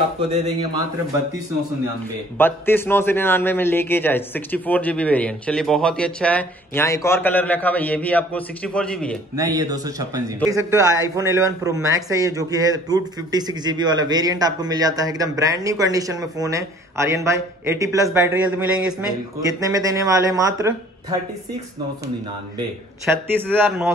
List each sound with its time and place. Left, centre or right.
0.3 s speech: right
2.3 s a man's voice: centre
9.4 s speech: centre
23.3 s speech: centre